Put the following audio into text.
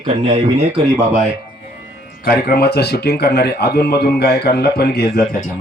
कन्या आहे, विनयकरी बाबा आहे. कार्यक्रमाचं शूटिंग करणारे अधूनमधून गायकांना पण घेत जा त्याच्यामध्ये.